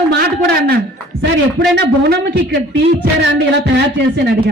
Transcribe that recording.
మాట కూడా అన్నాను, సార్ ఎప్పుడైనా బోనమ్మకి ఇక్కడ టీ ఇచ్చారా అండి ఇలా తయారు చేసి అని అడిగాను.